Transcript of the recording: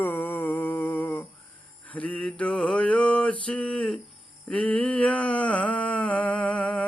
Hridoy Riya.